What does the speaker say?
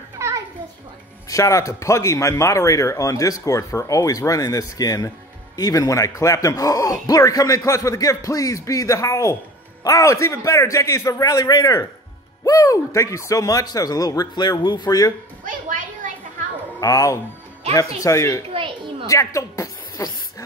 I like this one. Shout out to Puggy, my moderator on Discord, for always running this skin, even when I clapped him. Blurry coming in clutch with a gift. Please be the howl. Oh, it's even better. Jackie is the Rally Raider. Woo! Thank you so much. That was a little Ric Flair woo for you. Wait, why do you like the howl? I'll have to tell you. Secret emote. Jack, don't.